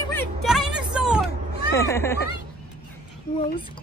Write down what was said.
Dinosaur!